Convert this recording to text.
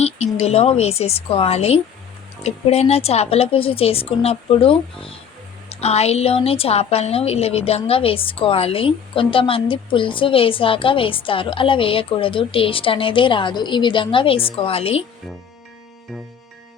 ఇందులో వేసేసుకోవాలి. ఎప్పుడైనా చేపల పులుసు చేసుకున్నప్పుడు ఆయిల్లోనే చేపలను ఇలా విధంగా వేసుకోవాలి. కొంతమంది పులుసు వేసాక వేస్తారు, అలా వేయకూడదు, టేస్ట్ అనేది రాదు. ఈ విధంగా వేసుకోవాలి.